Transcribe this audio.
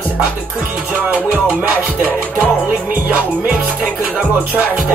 Out the cookie jar, we don't match that. Don't leave me your mixtape, cause I'm gon' trash that.